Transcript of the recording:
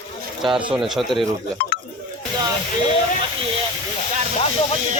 436 રૂપિયા.